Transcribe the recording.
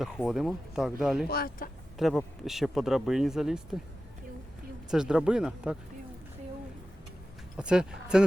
Заходимо. Так, далі. Треба ще по драбині залізти. Це ж драбина, так? А це не